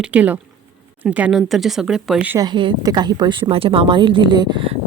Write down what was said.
केलं. आणि त्यानंतर जे सगळे पैसे आहे ते काही पैसे माझ्या मामाने दिले.